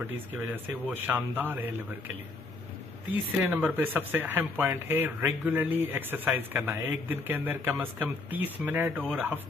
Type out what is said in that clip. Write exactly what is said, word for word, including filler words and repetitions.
की वजह से वो शानदार है लिवर के लिए। तीसरे नंबर पे सबसे अहम पॉइंट है रेगुलरली एक्सरसाइज करना। एक दिन के अंदर कम से कम तीस मिनट और हफ्ते।